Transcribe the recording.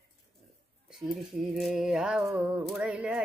सिरसिरे आओ उडैल्या।